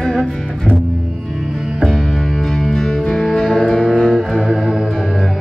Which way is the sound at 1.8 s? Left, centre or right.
Centre.